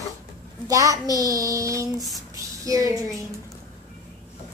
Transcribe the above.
That means Pure Dream.